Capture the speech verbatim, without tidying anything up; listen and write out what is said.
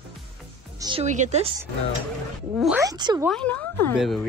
Should we get this? No. What? Why not? Baby, we